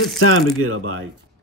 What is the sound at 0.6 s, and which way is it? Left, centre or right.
Speech, right.